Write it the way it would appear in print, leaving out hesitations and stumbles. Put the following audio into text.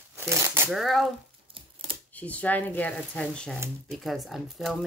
This girl, she's trying to get attention because I'm filming.